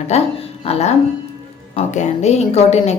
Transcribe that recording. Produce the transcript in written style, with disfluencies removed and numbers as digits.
అలా. ఓకే అండి. ఇంకోటి.